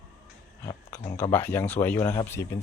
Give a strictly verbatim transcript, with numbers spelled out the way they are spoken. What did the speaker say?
ครับของกระบะยังสวยอยู่นะครับ สีเป็น